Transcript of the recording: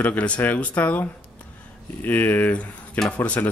Espero que les haya gustado, que la fuerza les